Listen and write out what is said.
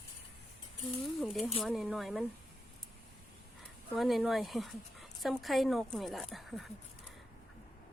นี่เด้หัวหน่อยๆมัน หัวหน่อยๆ ซ้ำไข่นกนี่ล่ะ